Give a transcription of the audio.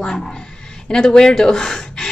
Another weirdo.